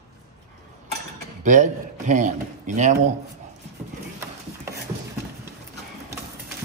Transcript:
Bed pan, enamel.